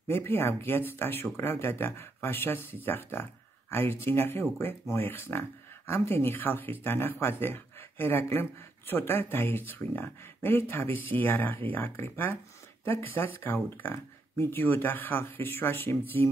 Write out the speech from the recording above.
მეფე ავგიაც ტაშ უკრავდა და ვაჟას იძახდა. აირწინაღე უკვე მოეხსნა. ამდენი ხალხის დანახვაზე ჰერაკლემ ცოტა დაირცხვინა. მერე თავისი იარაღი აკრიფა და გზას გაუდგა. მიდიოდა ხალხის შუაში.